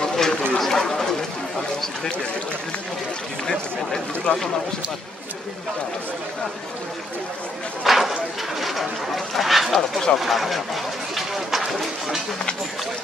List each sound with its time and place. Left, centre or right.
0.0 s a sound: centre
0.6 s speech: centre
3.4 s speech: centre
7.8 s speech: centre
9.8 s speech: centre
10.2 s speech: centre